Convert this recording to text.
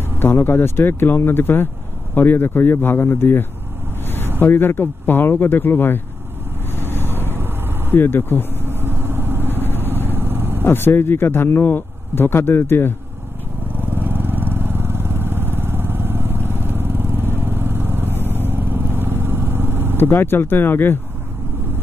तो हम लोग का स्टे किलोंग नदी पर है। और ये देखो ये भागा नदी है। और इधर का पहाड़ों को देख लो भाई, ये देखो। अभिषेक जी का धन्नो धोखा दे देती है। तो गाय चलते हैं आगे।